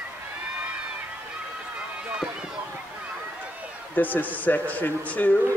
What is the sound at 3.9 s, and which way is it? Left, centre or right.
A man's voice, left.